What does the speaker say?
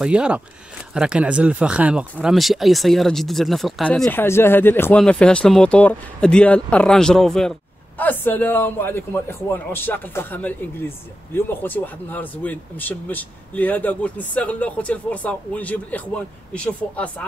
سيارة راه كنعزل الفخامة، راه ماشي اي سيارة تجي دوز عندنا في القناة. ثاني حاجة هذه الاخوان ما فيهاش الموتور ديال الرانج روفر. السلام عليكم الاخوان عشاق الفخامة الإنجليزية. اليوم اخوتي واحد النهار زوين مشمش، لهذا قلت نستغل اخوتي الفرصة ونجيب الاخوان يشوفوا أسعار.